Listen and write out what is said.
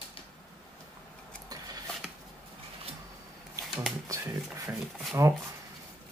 1, 2, 3, 4.